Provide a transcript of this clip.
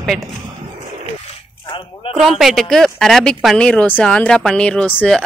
குரோம்பேட்டுக்கு Arabic paneer rose, Andhra paneer rose,